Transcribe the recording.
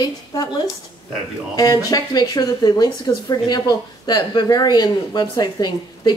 That list. That'd be awesome. And check to make sure that the links, because for example, that Bavarian website thing, they